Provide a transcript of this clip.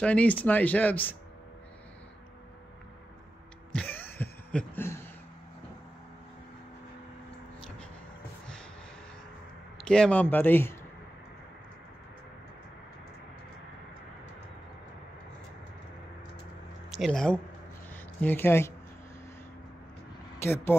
Chinese tonight, Sheps. Come on, buddy. Hello. You okay? Good boy.